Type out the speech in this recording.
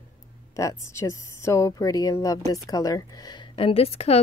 That's just so pretty. I love this color. And this color.